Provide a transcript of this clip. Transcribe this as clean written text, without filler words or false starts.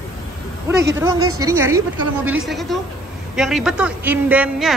Udah gitu doang guys, jadi nggak ribet kalau mobil listrik itu. Yang ribet tuh indennya.